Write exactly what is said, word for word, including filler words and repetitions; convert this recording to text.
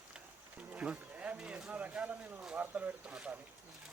ఎన్నో రకాల నేను వార్తలు పెడుతున్నా స్వామి.